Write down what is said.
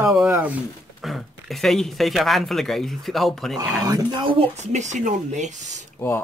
Say if you have a handful of grapes, you put the whole punnet in your hand. I know what's missing on this. What?